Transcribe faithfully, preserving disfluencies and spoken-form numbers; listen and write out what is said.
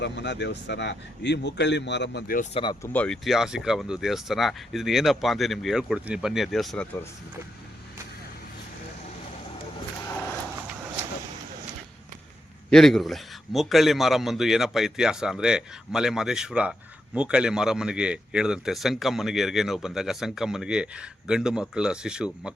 ಮಾರಮ್ಮನ ದೇವಸ್ಥಾನ. ಈ ಮೂಕಳ್ಳಿ ಮಾರಮ್ಮನ ದೇವಸ್ಥಾನ ತುಂಬ ಐತಿಹಾಸಿಕ ಒಂದು ದೇವಸ್ಥಾನ. ಇದನ್ನ ಏನಪ್ಪ ಅಂತ ನಿಮ್ಗೆ ಹೇಳ್ಕೊಡ್ತೀನಿ, ಬನ್ನಿ, ಆ ದೇವಸ್ಥಾನ ತೋರಿಸ್ತೀನಿ ಬನ್ನಿ. ಹೇಳಿ ಗುರುಗಳೇ. ಮೂಕಳ್ಳಿ ಮಾರಮ್ಮಂದು ಏನಪ್ಪ ಇತಿಹಾಸ ಅಂದರೆ, ಮಲೆ ಮಹದೇಶ್ವರ ಮೂಕಳ್ಳಿ ಮಾರಮ್ಮನಿಗೆ ಹೇಳಿದಂತೆ ಸಂಕಮ್ಮನಿಗೆ ಹೆರಿಗೆ ನೋವು ಬಂದಾಗ ಸಂಕಮ್ಮನಿಗೆ ಗಂಡು ಮಕ್ಕಳ ಶಿಶು.